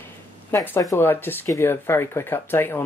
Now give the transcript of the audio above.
Next, I thought I'd just give you a very quick update on